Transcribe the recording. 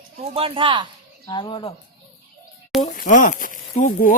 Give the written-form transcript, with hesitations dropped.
તું બંધ થા. હારું હેડો. હા, તું ગો.